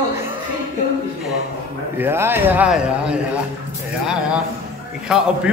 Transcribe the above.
Geen filmpjes morgen. Ja. Ik ga op.